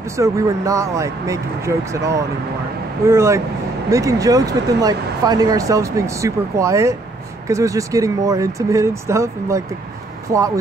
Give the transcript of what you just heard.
Episode, we were not like making jokes at all anymore. We were like making jokes, but then like finding ourselves being super quiet because it was just getting more intimate and stuff, and like the plot was.